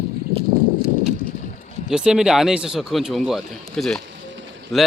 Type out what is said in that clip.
요세미티 안에 있어서 그건 좋은 것 같아. 그지?